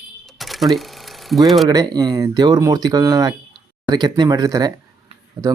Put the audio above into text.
ನೋಡಿ, ಗುಹೆ ಒಳಗಡೆ ದೇವ್ರ ಮೂರ್ತಿಗಳನ್ನ ಕೆತ್ತನೆ ಮಾಡಿರ್ತಾರೆ. ಅದು.